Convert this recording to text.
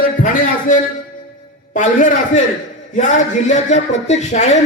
ठाणे असेल, पालघर असेल, या जिल्ह्याच्या प्रत्येक शाळेमध्ये.